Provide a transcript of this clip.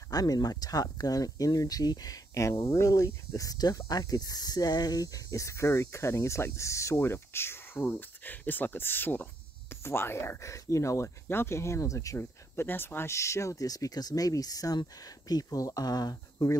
I'm in my Top Gun energy, and really, the stuff I could say is very cutting. It's like the sword of truth. It's like a sword of fire. You know what? Y'all can't handle the truth, but that's why I show this, because maybe some people who really